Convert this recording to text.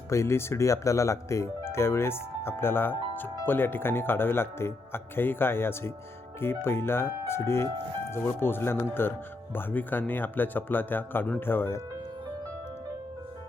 पहिली शिडी आपल्याला लागते त्यावेळेस आपल्याला चप्पल या ठिकाणी काढावी लागते. आख्यायिका आहे अशी की पहिला शिडी जवळ पोहोचल्यानंतर भाविकांनी आपल्या चपला त्या काढून ठेवाव्यात.